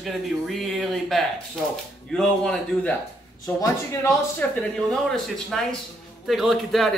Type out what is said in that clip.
Going to be really bad. So you don't want to do that. So once you get it all sifted, and you'll notice it's nice. Take a look at that.